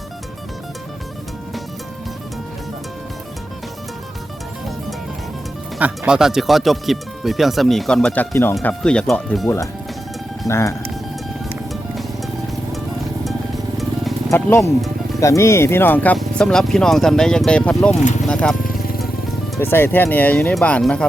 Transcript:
อ่ะบ่าวทัดจะขอจบคลิปไว้เพียงส่ำนี้ก่อนบ่จักพี่น้องครับ คืออยากเลาะเทบุล่ะ นะฮะ พัดลมก็มีพี่น้องครับสำหรับพี่น้องท่านใดอยากได้พัดลมนะครับ ไปใส่แท่นแอร์อยู่ในบ้านนะครับ